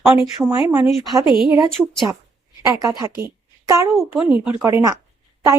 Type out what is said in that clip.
অনেক সময় মানুষ ভাবে এরা চুপচাপ, একা থাকে, কারো উপর নির্ভর করে না। তাই।